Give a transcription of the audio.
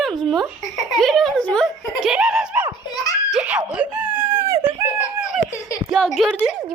Görüyorsunuz mu? Görüyorsunuz mu? Görüyorsunuz mu? Geliyor. Ya gördüğünüz gibi.